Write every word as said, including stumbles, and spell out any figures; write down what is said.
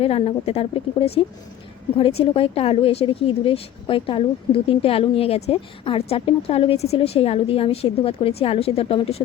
রান্না করতে। তারপরে কী করেছি, ঘরে ছিল কয়েকটা আলু, এসে দেখি ইঁদুরে কয়েকটা আলু, দু তিনটে আলু নিয়ে গেছে, আর চারটে মাত্র আলু বেঁচেছিল। সেই আলু দিয়ে আমি সেদ্ধ ভাত করেছি, আলু সেদ্ধ আর টমেটো।